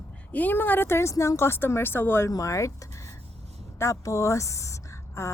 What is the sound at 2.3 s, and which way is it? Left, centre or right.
A woman's voice, left.